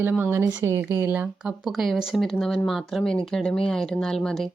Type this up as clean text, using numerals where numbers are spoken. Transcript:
അങ്ങനെ ചെയ്യുകയില്ല. കപ്പു കൈവശമിരുന്നവൻ മാത്രം എനിക്ക് അടിമയായിരുന്നാൽ മതി.